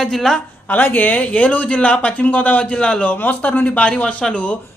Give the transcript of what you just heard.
జిల్లా, అలాగే ఏలూరు జిల్లా, పశ్చిమ గోదావరి జిల్లాలో మోస్తరు నుండి భారీ వర్షాలు.